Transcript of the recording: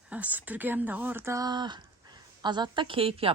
Ha, süpürgem de orada. Azat da keyif yap.